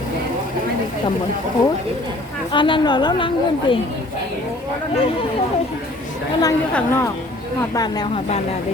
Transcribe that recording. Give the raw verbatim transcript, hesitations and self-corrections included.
ตำบลโอ้ย อันนั้นเหรอแล้วนั่งเงินสิ แล้วนั่งอยู่ข้างนอกหอดบ้านแล้วหอดบ้านแล้ว